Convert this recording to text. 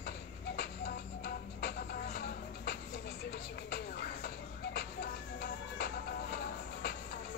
Let me see what you can do.